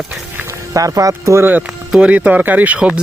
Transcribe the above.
তারপর তরি তরকারি সবজি।